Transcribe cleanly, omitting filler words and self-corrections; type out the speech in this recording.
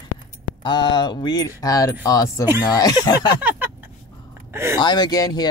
We had an awesome night. I'm again here.